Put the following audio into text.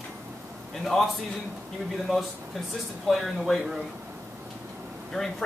In the offseason, he would be the most consistent player in the weight room. During